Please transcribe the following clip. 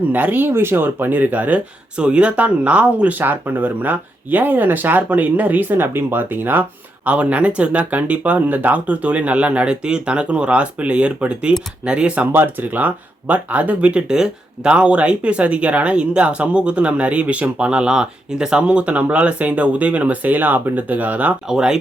நிறைய விஷயம் அவர் பண்ணியிருக்காரு. ஸோ இதைத்தான் நான் உங்களுக்கு ஷேர் பண்ண விரும்பினா, ஏன் இதை நான் ஷேர் பண்ண என்ன ரீசன் அப்படின்னு பார்த்தீங்கன்னா, அவர் நினச்சிருந்தா கண்டிப்பாக இந்த டாக்டர் தொழிலை நல்லா நடத்தி தனக்குன்னு ஒரு ஹாஸ்பிட்டலை ஏற்படுத்தி நிறைய சம்பாரிச்சிருக்கலாம். பட் அதை விட்டுட்டு தான் ஒரு ஐபிஎஸ் அதிகாரியான இந்த சமூகத்துக்கு நம்ம நிறைய விஷயம் பண்ணலாம், இந்த சமூகத்தை நம்மளால் செய்த உதவி நம்ம செய்யலாம் அப்படின்றதுக்காக தான் ஒரு.